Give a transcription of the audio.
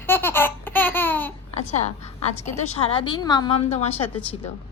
আচ্ছা, আজকে তো সারাদিন মাম্মাম তোমার সাথে ছিল।